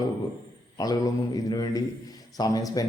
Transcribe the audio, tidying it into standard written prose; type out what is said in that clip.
ആളുകളൊന്നും ഇതിനു വേണ്ടി സമയം സ്പെൻഡ്.